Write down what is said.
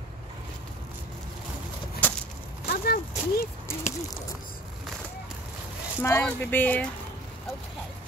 How about these baby? Smile, baby. Okay.